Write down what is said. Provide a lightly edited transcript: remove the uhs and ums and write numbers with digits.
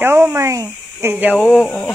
Jauh mai. Eh jauh.